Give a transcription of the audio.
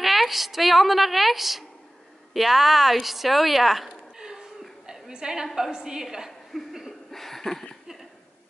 Rechts, twee handen naar rechts. Juist, zo ja. We zijn aan het pauzeren.